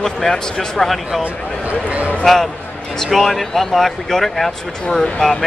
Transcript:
With maps just for Honeycomb. Let's go on and unlock. We go to apps, which were